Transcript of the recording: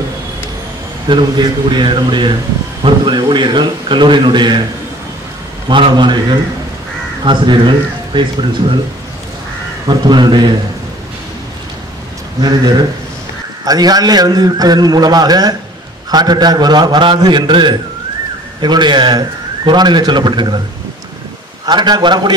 மேலும் இங்கே இருக்கக்கூடிய நம்முடைய மருத்துவமனை ஊழியர்கள், கல்லூரியினுடைய மாணவ மாணவிகள், ஆசிரியர்கள், வைஸ் பிரின்சிபல், மருத்துவமனையுடைய மேனேஜர், அதிகாலையில் எழுந்திருப்பதன் மூலமாக ஹார்ட் அட்டாக் வராது என்று எங்களுடைய குரானிலே சொல்லப்பட்டிருக்கிறது. ஹார்ட் அட்டாக் வரக்கூடிய